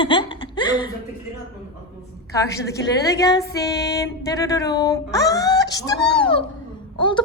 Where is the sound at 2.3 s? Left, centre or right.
Centre.